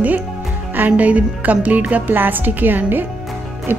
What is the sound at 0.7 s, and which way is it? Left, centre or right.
A woman's voice, right.